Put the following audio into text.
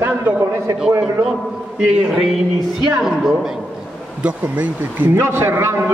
Con ese pueblo y reiniciando, 2,20 no cerrando.